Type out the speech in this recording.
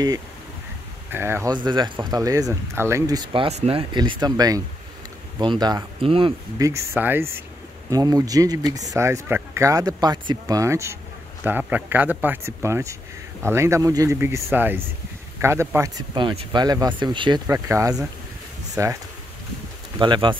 Rosa do Deserto Fortaleza, além do espaço, né? Eles também vão dar uma big size, uma mudinha de big size para cada participante, tá? Para cada participante. Além da mudinha de big size, cada participante vai levar seu enxerto para casa, certo? Vai levar.